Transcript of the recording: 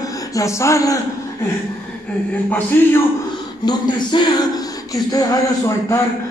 la sala, el pasillo, donde sea que usted haga su altar.